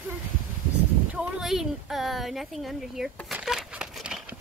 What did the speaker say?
Totally nothing under here.